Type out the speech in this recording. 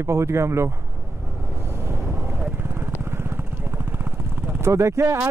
पहुंच गए हम लोग। तो देखिए आज।